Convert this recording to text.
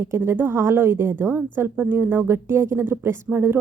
ಯಾಕೆಂದರೆ ಅದು ಹಾಲೋ ಇದೆ, ಅದು ಸ್ವಲ್ಪ ನಾವು ಗಟ್ಟಿಯಾಗಿ ಏನಾದರೂ ಪ್ರೆಸ್ ಮಾಡಿದ್ರು.